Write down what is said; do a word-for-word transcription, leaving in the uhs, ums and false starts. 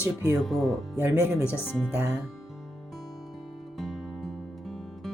피우고 열매를 맺었습니다.